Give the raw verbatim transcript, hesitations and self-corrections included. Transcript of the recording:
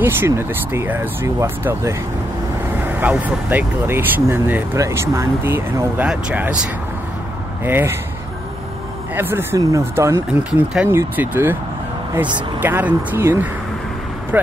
Of the State of Israel after the Balfour Declaration and the British Mandate and all that jazz. Uh, everything they've done and continue to do is guaranteeing.